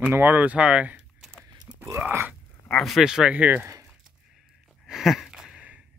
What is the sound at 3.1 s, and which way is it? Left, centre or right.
Speech, centre.